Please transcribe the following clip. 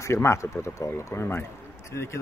Firmato il protocollo, come mai?